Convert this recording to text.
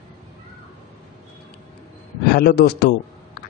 Hello दोस्तों।